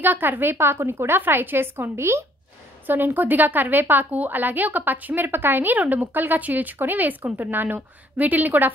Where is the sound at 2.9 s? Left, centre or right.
Right.